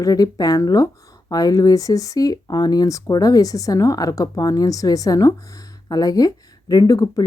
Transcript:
Already ప్యాన్లో oil వేసేసి onions కూడా వేసేసాను. అరకప్పు ఆనియన్స్ వేసాను. అలాగే 2 గుప్పిళ్ళు.